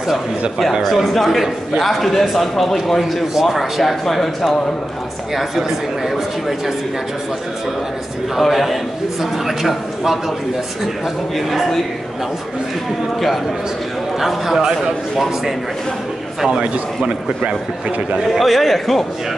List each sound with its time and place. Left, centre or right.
0.8 s a man's voice: centre
8.4 s a man's voice: centre
11.3 s a man's voice: centre
14.2 s a man's voice: centre
16.5 s a man's voice: right
18.3 s a man's voice: centre